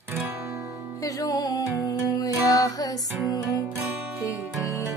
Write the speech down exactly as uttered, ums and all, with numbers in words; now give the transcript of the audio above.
रोऊं या हंसूं तेरी।